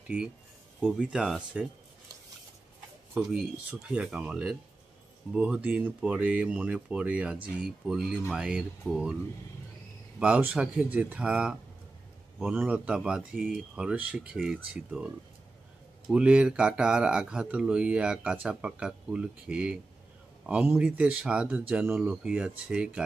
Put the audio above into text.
একটি কবিতা আছে কবি সুফিয়া কামালের। বহুদিন পরে মনে পড়ে আজি পল্লী মায়ের কোল, বাউশাখে যেথা বনলতা বাঁধি হরষে খেয়েছি দোল। কুলের কাটার আঘাত লইয়া কাঁচা পাকা কুল খেয়ে, অমৃতের স্বাদ যেন লোভিয়াছে।